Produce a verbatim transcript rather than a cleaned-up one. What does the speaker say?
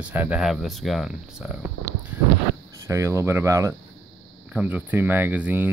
Just had to have this gun, so show you a little bit about it. It comes with two magazines.